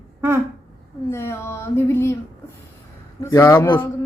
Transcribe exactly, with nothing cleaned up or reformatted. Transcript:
Heh. Ne ya, ne bileyim. Nasıl Yağmur. Aldım?